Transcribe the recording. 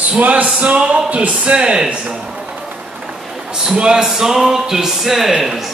76. 76.